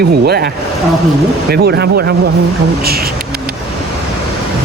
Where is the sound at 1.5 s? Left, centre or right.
Right.